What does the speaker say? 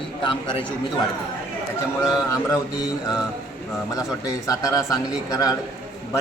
काम करायची उमेद वाढते. त्याच्यामुळं अमरावती, मला असं वाटतं सातारा, सांगली, कराड.